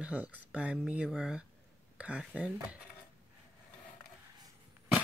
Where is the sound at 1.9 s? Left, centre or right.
Right.